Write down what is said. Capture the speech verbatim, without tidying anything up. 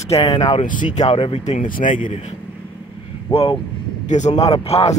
Scan out and seek out everything that's negative. Well, there's a lot of positive.